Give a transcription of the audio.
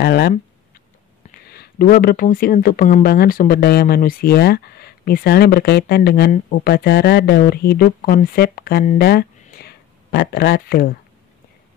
Alam. Dua, berfungsi untuk pengembangan sumber daya manusia, misalnya berkaitan dengan upacara daur hidup konsep Kanda Patrate.